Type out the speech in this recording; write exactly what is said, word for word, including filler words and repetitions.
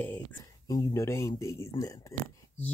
And you know they ain't big as nothing.